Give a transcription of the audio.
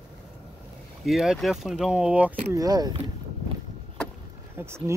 Yeah, I definitely don't want to walk through that. That's neat.